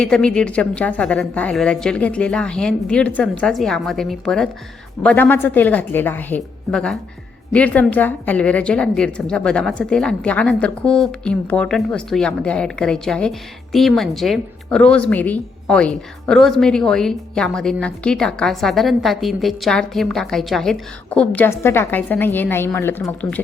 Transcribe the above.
इथं मी 1.5 चमचा साधारणतः aloe vera gel घेतलेला आहे आणि 1.5 चमचाच यामध्ये मी परत बदामाचं तेल घातलेलं आहे. बघा, 1.5 चमचा aloe vera gel आणि 1.5 चमचा बदामाचं तेल. आणि त्यानंतर खूप इम्पॉर्टंट वस्तू यामध्ये ॲड करायची आहे, ती म्हणजे rosemary oil. Rosemary oil यामध्ये नक्की टाका. साधारणतः 3 ते 4 थेंब टाकायचे आहेत, खूप जास्त टाकायचं नाही आहे. नाही म्हणलं तर मग तुमचे